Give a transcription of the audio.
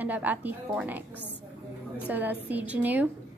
End up at the fornix. So that's the genu.